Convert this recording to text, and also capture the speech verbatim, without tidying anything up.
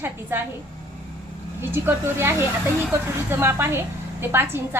छातीचा आहे. ही जी कटोरी आहे, आता ही कटोरीचं माप आहे ते पाच इंच.